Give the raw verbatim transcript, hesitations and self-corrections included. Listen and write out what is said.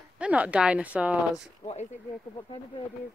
They're not dinosaurs. What is it, Jacob? What kind of bird is